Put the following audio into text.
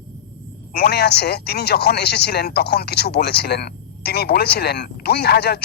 মনে আছে, তিনি যখন এসেছিলেন তখন কিছু বলেছিলেন। তিনি বলেছিলেন 2000।